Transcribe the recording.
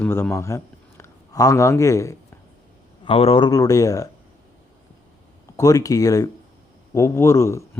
விதமாக ஆங்காங்கே அவரவர்களுடைய கோரிக்கைகளை ஒவ்வொரு.